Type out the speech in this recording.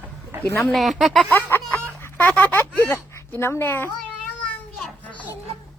กินน้ำแน่ กินน้ำแน่ โอ้ยระวังเด็ดกิน